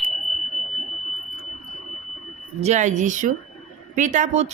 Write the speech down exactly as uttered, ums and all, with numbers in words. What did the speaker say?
জয় যিশু। পিতা, পুত্র।